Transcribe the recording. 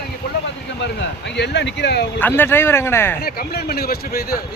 அங்க கொல்ல பாத்துருக்கேன் பாருங்க, அங்க எல்லாம் நிக்கிற. அந்த டிரைவர் எங்கண்ணே? கம்ப்ளைண்ட் பண்ணுங்க ஃபர்ஸ்ட். இது.